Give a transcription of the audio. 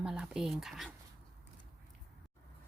มารับเองค่ะ